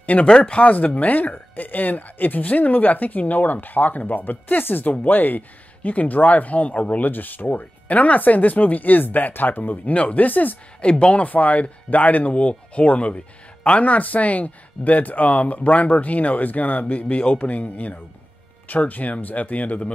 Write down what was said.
In a very positive manner. And if you've seen the movie, I think you know what I'm talking about. But this is the way you can drive home a religious story. And I'm not saying this movie is that type of movie. No, this is a bona fide, dyed-in-the-wool horror movie. I'm not saying that Bryan Bertino is going to be opening, you know, church hymns at the end of the movie.